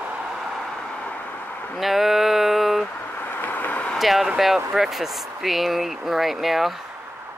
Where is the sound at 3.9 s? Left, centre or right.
Centre.